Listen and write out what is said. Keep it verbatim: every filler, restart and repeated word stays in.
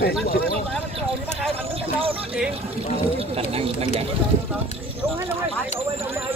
Đang đang.